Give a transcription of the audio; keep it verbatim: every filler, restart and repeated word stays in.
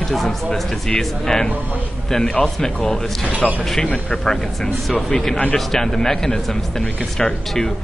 Mechanisms of this disease, and then the ultimate goal is to develop a treatment for Parkinson's. So if we can understand the mechanisms, then we can start to